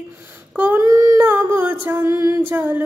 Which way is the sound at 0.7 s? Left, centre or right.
Right.